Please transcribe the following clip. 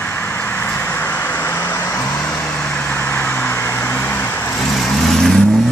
(no speech)